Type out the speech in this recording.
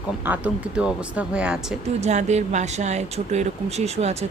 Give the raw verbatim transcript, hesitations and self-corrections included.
আতঙ্কিত অবস্থা হয়ে আছে। তো যাদের বাসায় ছোট এরকম শিশু আছে।